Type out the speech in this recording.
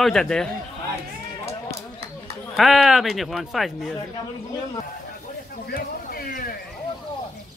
Olha o Dedé. Ah, menino, faz mesmo.